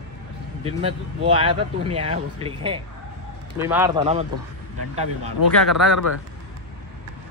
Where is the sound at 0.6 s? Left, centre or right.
Centre.